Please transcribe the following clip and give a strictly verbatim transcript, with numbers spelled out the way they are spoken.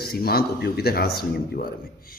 सीमांत उपयोगिता ह्रास नियम के बारे में।